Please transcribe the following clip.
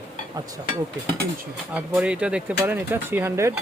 আচ্ছা, ওকে। 300। তারপরে এটা দেখতে পারেন, এটা 300।